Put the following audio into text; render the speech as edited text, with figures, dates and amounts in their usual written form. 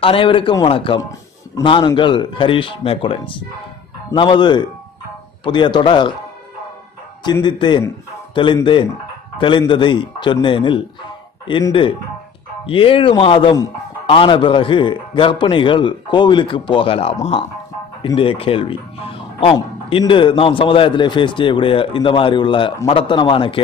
அனைவருக்கும் வணக்கம். நான் உங்கள் ஹரீஷ் மேக்குடன்ஸ். நமது புதிய தொடர் சிந்தித்தேன் தெளிந்தேன் தெளிந்ததை சொன்னேனில் இன்று 7 மாதம் ஆன பிறகு கர்ப்பிணிகள் கோவிலுக்கு போகலாமா இன்றைய கேள்வி. ஆம், இன்று நாம் சமுதாயத்திலே ஃபேஸ் செய்யக்கூடிய இந்த மாதிரி உள்ள மடத்தனமான